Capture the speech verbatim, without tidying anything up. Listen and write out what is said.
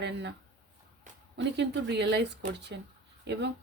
না, উনি কিন্তু রিয়েলাইজ করছেন এবং।